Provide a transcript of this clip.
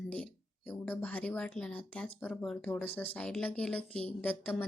मंदिर एवढं भारी वाटलं ना. त्याचबरोबर थोडंसं साईडला गेलं की दत्त.